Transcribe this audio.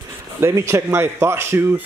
Let me check my thought shoe.